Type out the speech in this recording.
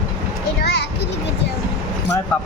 এটাও একই লিখেছি আমি। মায়ের পাপা।